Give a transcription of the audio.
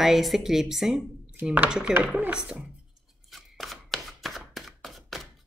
Este eclipse tiene mucho que ver con esto.